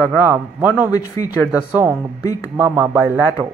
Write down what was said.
Instagram, one of which featured the song Big Mama by Latto.